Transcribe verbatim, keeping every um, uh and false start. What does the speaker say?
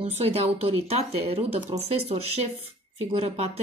Un soi de autoritate, rudă, profesor, șef, figură paternă.